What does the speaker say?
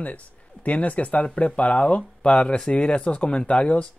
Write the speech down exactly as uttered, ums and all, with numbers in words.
Tienes que estar preparado para recibir estos comentarios.